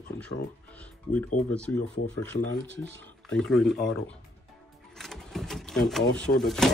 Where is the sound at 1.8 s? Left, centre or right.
Left.